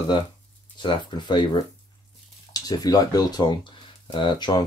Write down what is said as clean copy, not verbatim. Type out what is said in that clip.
Another South African favourite. So if you like biltong, try and